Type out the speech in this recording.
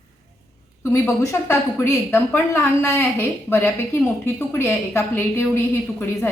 तुम्ही बघू शकता, तुकडी एकदम पण लहान नाही आहे, बऱ्यापैकी मोठी तुकडी आहे. एका प्लेट एवढी ही तुकडी झाली.